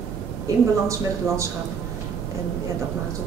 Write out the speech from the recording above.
In balans met het landschap. En ja, dat maakt ook.